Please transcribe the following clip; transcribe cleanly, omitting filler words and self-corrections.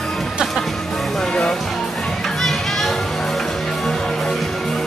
Come on, girl.